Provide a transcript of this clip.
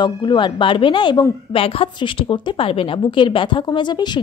ব্লকগুলো আর বাড়বে না এবং ব্যাঘাত সৃষ্টি করতে পারবে না। বুকের ব্যথা কমে যাবে।